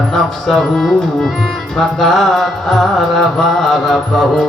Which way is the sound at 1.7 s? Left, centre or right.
Centre.